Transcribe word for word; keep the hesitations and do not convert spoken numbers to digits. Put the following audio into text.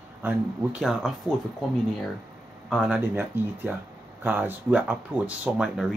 And we can't afford to come in here and them ya eat ya, 'cause we are approach summer it no.